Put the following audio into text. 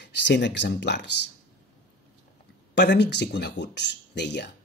100 exemplars. Per amics i coneguts, deia.